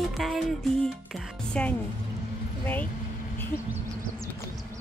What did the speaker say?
Kalika. Shani. Right?